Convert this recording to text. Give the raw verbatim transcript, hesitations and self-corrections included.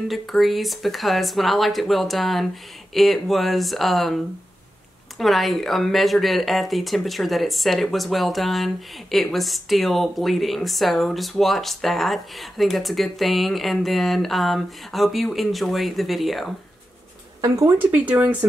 Degrees, because when I liked it well done, it was, um, when I uh, measured it at the temperature that it said it was well done, it was still bleeding. So just watch that. I think that's a good thing. And then um, I hope you enjoy the video. I'm going to be doing some